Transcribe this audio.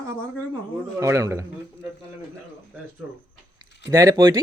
അവിടെ ഉണ്ടല്ലോ. നേരെ പോയിട്ട്.